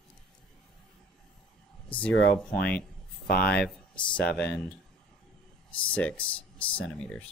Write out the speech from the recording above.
0.576 centimeters.